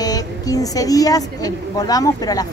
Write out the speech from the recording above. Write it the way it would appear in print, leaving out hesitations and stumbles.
15 días volvamos, pero a la